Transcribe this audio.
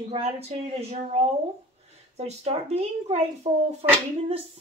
Gratitude is your role. So start being grateful for even the